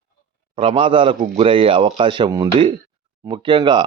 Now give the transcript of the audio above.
ప్రమాదాలకు గురయ్యే అవకాశం ఉంది. ముఖ్యంగా.